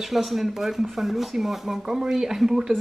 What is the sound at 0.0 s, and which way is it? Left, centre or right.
Speech, centre.